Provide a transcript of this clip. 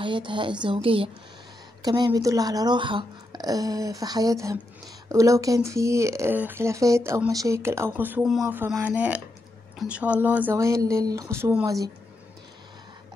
حياتها الزوجية. كمان بيدل على راحة في حياتها، ولو كان في خلافات أو مشاكل أو خصومة فمعناه إن شاء الله زوال للخصومة دي.